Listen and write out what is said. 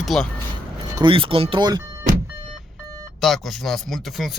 Круїз-контроль. Також у нас мультифункціональний.